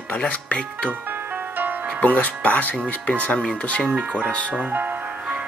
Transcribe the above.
Aspecto, que pongas paz en mis pensamientos y en mi corazón.